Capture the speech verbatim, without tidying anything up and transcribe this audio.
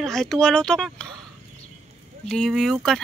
หลายตัวเราต้อง รีวิวกัน